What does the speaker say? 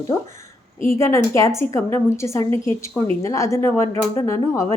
ಈಗ ನಾನು ಕ್ಯಾಪ್ಸಿಕಮ್ನ ಮುಂಚೆ ಸಣ್ಣಕ್ಕೆ ಹೆಚ್ಕೊಂಡಿದ್ನಲ್ಲ, ಅದನ್ನು ಒಂದು ರೌಂಡು ನಾನು.